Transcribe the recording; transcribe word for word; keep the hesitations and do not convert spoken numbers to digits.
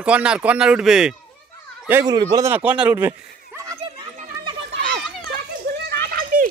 Corner corner উঠবে। এই বুলবুলি বলে দে না, কর্নার উঠবে।